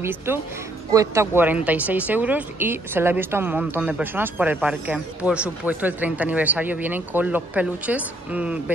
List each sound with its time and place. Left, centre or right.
0.0 s speech: centre